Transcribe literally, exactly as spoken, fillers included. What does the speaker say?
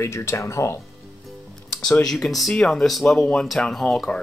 Your Town Hall. So as you can see on this level one Town Hall card,